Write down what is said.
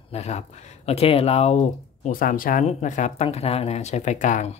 นะครับโอเคเราหมู3ชั้นนะครับตั้งกระทะนะใช้ไฟกลาง